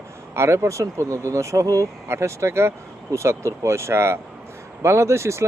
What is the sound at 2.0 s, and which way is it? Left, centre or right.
Speech, right.